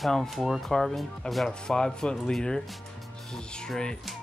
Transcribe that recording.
Pound fluorocarbon. I've got a 5-foot leader. This is a straight